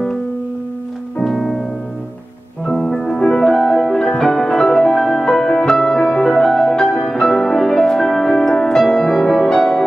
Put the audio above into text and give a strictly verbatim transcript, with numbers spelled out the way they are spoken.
(no speech)